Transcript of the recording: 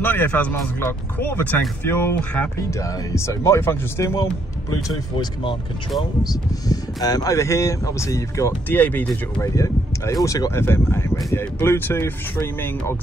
98,000 miles on the clock, quarter of a tank of fuel, happy days. So multifunction steering wheel, Bluetooth, voice command controls. Over here, obviously you've got DAB digital radio. You also got FM, AM radio, Bluetooth, streaming,